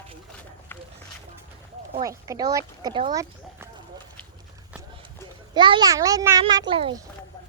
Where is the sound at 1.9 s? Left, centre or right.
Centre.